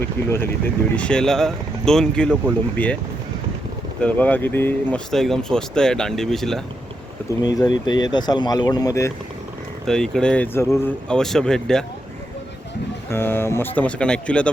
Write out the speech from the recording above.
Kilo असेल इथे 150ला 2 kilo कोलंबी आहे. तर बघा किती मस्त, एकदम स्वस्त आहे दांडी बीचला. तर तुम्ही जर इथे येत असाल मालवणमध्ये तर इकडे जरूर अवश्य भेट द्या. मस्त मस्त, कारण ॲक्च्युली आता.